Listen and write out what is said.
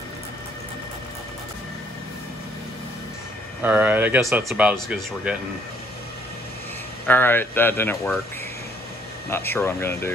All right, I guess that's about as good as we're getting. All right, that didn't work. Not sure what I'm gonna do.